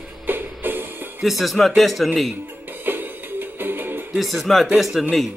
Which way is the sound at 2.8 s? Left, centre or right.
Right.